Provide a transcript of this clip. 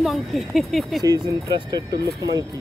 Monkey. She is interested to look monkey.